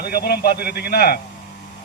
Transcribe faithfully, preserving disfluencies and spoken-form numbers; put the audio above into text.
அதுக்கப்புறம் பார்த்துக்கிட்டிங்கன்னா.